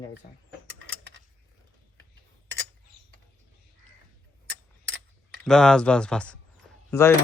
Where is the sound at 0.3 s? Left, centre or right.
Left.